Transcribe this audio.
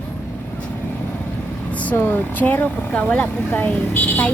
So, chero pud ka, wala pud kay.